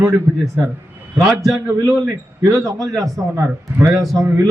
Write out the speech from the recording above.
చేశారు. రాజ్యాంగ విలువల్ని ఈరోజు అమలు చేస్తా ఉన్నారు. ప్రజాస్వామ్య విలువ.